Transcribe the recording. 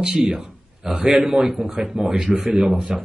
Réellement et concrètement, et je le fais d'ailleurs dans certains